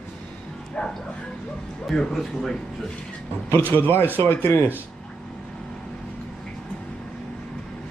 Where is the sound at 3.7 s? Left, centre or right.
Left.